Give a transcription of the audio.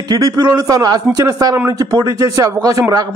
టీడీపీలోనూ తాను ఆశించిన స్థానం నుంచి పోటీ చేసే అవకాశం.